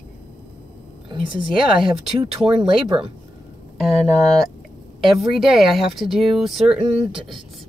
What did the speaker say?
He says, yeah, I have two torn labrum. And every day I have to do certain